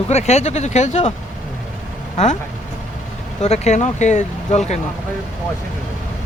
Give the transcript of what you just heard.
দুপুরে খেয়েছো? কিছু খেয়েছো? হ্যাঁ, তো ওটা খেয়ে নাও, খেয়ে জল খেয়ে নাও। আমাকে পয়সা নেবে।